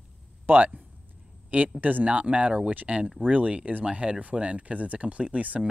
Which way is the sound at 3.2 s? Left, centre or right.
Right.